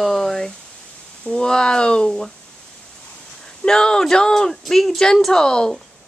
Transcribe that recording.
Boy. Whoa. No, don't. Be gentle.